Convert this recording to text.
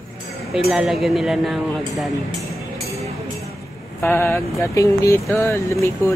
Ilalagyan nila ng hagdan. Pagdating dito, lumiko.